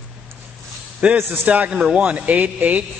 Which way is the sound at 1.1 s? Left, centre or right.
Right.